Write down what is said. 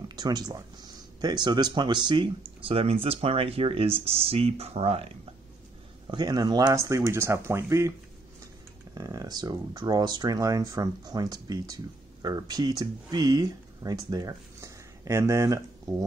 2 inches long. Okay, so this point was C, so that means this point right here is C prime. Okay, and then lastly, we just have point B. So draw a straight line from point B to, or P to B, right there. And then